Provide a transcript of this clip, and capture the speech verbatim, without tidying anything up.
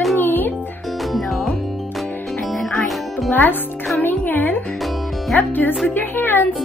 Beneath, no. And then I am blessed coming in. Yep, do this with your hands.